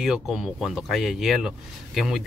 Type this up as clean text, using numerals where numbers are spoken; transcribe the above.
Como cuando cae el hielo, que es muy